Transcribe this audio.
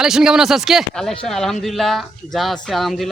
Collection কেমন আছে আজকে? কালেকশন আলহামদুলিল্লাহ যা আছে আলহামদুলিল্লাহ।